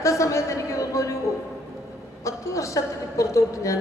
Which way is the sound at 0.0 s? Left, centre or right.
Left.